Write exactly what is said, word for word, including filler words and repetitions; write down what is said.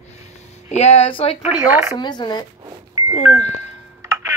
Yeah, it's like pretty awesome, isn't it?